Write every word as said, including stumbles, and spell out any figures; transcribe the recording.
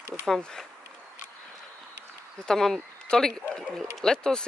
Doufám, že tam mám tolik, letos.